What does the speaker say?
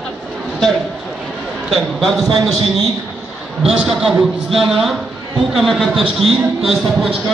Ten, bardzo fajny naszyjnik. Broszka kogut znana, półka na karteczki, to jest ta półeczka.